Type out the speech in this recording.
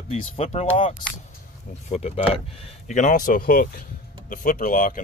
These flipper locks, we'll flip it back. You can also hook the flipper lock in